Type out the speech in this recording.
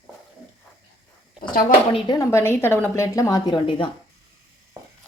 Stove off பண்ணிவிட்டு நம்ம நெய் தடவுன பிளேட்டில் மாற்றிட வேண்டியதுதான்.